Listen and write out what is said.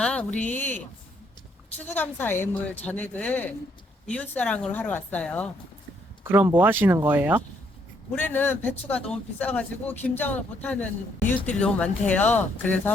우리 추수감사 예물 전액을 이웃사랑으로 하러 왔어요. 그럼 뭐 하시는 거예요? 올해는 배추가 너무 비싸가지고 김장을 못하는 이웃들이 너무 많대요. 그래서.